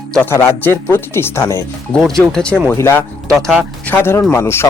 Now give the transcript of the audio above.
তথা রাজ্যের প্রতিটি স্থানে গর্জে উঠেছে মহিলা তথা সাধারণ মানুষ।